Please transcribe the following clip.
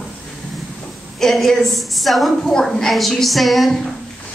It is so important, as you said.